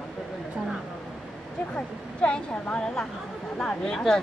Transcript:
咋了？这块这一天忙着拉拉着。